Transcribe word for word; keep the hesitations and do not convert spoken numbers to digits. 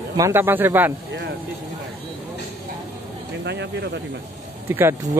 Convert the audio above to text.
Mantap Mas Revan. Ya, mintanya piro tadi, Mas? tiga puluh dua.